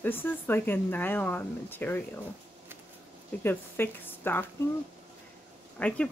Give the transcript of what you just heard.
This is like a nylon material, like a thick stocking. I could